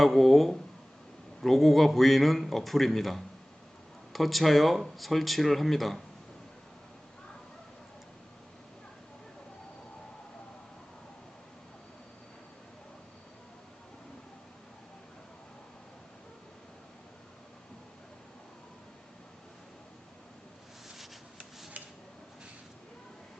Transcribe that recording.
라고 로고가 보이는 어플입니다. 터치하여 설치를 합니다.